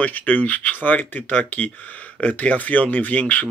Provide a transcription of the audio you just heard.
To już czwarty taki trafiony większy